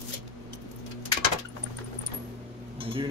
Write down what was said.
I do